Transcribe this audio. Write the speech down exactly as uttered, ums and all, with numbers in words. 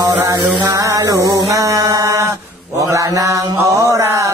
Ora lunga-lunga, wong lanang ora.